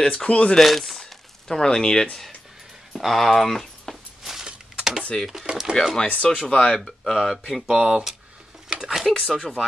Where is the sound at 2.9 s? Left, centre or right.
Centre.